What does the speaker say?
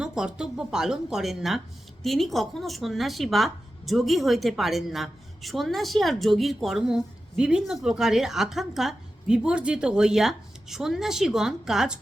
কর্তব্য পালন করেন না, তিনি কখনো সন্ন্যাসী বা যোগী হইতে পারেন না। সন্ন্যাসী আর যোগীর কর্ম বিভিন্ন প্রকারের আকাঙ্ক্ষা বিবর্জিত হইয়া সন্ন্যাসীগণ কাজ।